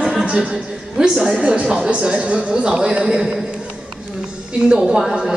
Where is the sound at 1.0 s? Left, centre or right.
Centre.